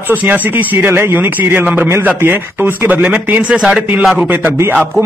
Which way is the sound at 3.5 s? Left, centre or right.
Centre.